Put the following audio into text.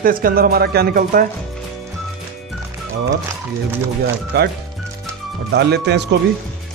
तो इसके अंदर हमारा क्या निकलता है, और ये भी हो गया कट, और डाल लेते हैं इसको भी।